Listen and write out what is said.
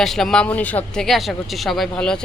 আসলাম মামুনি shop থেকে। আশা করছি সবাই ভালো আছে।